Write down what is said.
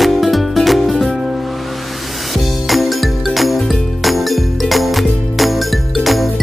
(no speech)